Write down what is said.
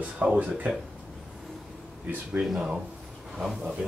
How old is the cat? His weight now. Come,